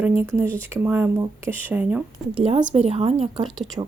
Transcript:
Стороні книжечки маємо кишеню для зберігання карточок.